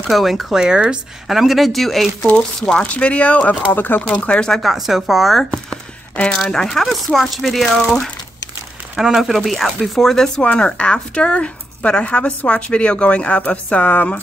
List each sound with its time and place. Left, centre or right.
0.1 s speech: centre
2.3 s a woman's voice: centre
3.7 s speech: left
4.0 s speech: left
4.6 s speech: centre
8.9 s speech: centre
10.4 s a woman's voice: centre